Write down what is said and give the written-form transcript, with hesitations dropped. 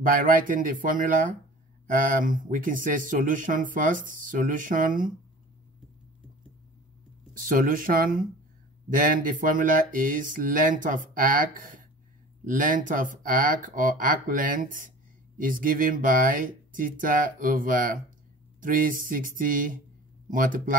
By writing the formula, we can say solution first, solution. Then the formula is length of arc or arc length is given by theta over 360 multiplied.